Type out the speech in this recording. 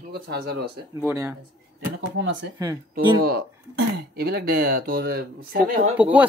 লগত চাৰ্জাৰো আছে। বঢ়িয়া। তেনেকুৱা ফোন আছে। তো এইবিলাক তো same হয়। পোকো।